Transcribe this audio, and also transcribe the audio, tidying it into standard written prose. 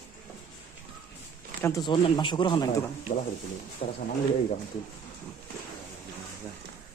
কারণ তো জোর না, মাসুকুর রহমান দোকান। বালা করে তুলো। তারা সামান লইয়া আইরা এখন তুল।